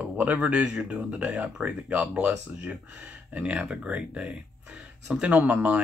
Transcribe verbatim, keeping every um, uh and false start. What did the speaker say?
Whatever it is you're doing today, I pray that God blesses you and you have a great day. Something on my mind.